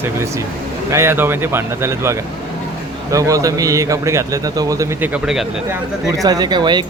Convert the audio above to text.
सगळे सीन काय या दोघांचे भांडणं चालत बघा. तो बोलतो मी हे कपडे घातलेत ना, तो बोलतो मी ते कपडे घातलेत. पुढचा जे काय वैयक्तिक.